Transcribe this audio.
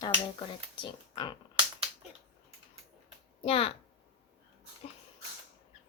나 왜 그랬지? 야.